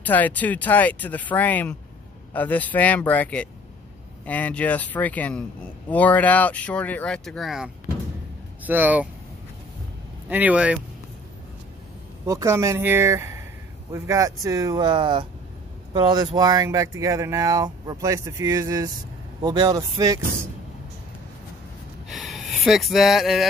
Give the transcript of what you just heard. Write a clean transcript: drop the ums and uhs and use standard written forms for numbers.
Tied too tight to the frame of this fan bracket and just freaking wore it out, shorted it right to ground. So anyway, we'll come in here. We've got to put all this wiring back together now, replace the fuses. We'll be able to fix that.